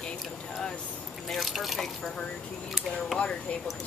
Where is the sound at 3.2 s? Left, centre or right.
Centre.